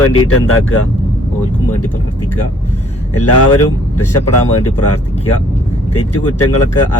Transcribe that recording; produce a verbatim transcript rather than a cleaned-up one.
വേണ്ടിയിട്ട് എന്താക്കുക, ഓൽക്കും വേണ്ടി പ്രാർത്ഥിക്കുക. എല്ലാവരും രക്ഷപ്പെടാൻ വേണ്ടി പ്രാർത്ഥിക്കുക. തെറ്റുകുറ്റങ്ങളൊക്കെ.